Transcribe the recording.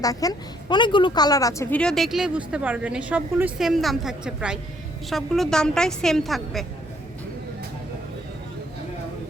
দেখেন অনেকগুলো কালার আছে, ভিডিও দেখলেই বুঝতে পারবেন। এই সবগুলো সেম দাম থাকছে, প্রায় সবগুলোর দামটাই সেম থাকবে।